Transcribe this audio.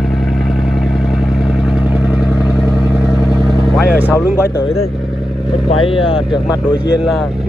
Quay ở sau lưng quay tới đây, quay trước mặt đối diện là.